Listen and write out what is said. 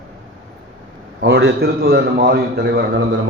அவனுடைய திருத்தூதர் நம் ஆரோக்கிய தலைவர் அண்ணலம்.